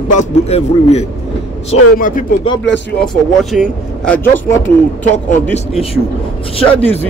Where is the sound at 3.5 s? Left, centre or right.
Centre.